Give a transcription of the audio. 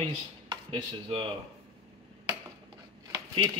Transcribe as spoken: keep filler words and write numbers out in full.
This is uh fifty.